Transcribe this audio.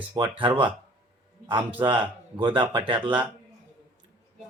Spot ठरवा आमचा गोदापाट्यातला.